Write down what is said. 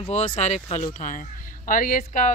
बहुत सारे फल उठाए हैं। और ये इसका।